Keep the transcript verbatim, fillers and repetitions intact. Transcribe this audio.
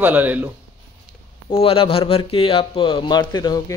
वाला ले लो, वो वाला भर भर के आप मारते रहोगे।